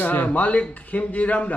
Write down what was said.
માલિક ખીમજી Ramdas.